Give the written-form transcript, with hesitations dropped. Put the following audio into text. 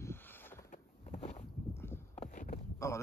Oh,